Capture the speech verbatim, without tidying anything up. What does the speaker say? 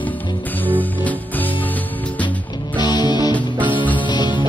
(no speech)